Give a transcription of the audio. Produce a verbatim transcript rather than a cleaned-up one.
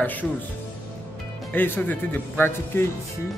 La chose. Et ils sont en train de pratiquer ici.